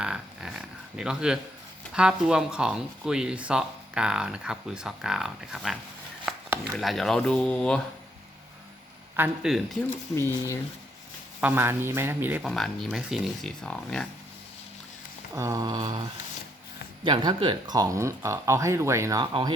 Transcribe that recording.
นี่ก็คือภาพรวมของกุยเซาะกาวนะครับ กุยเซาะกาวนะครับ มีเวลาเดี๋ยวเราดู อันอื่นที่มี ประมาณนี้ไหมนะมีเลขประมาณนี้ไหม4142เนี่ยอย่างถ้าเกิดของเอาให้รวยเนาะเอาให้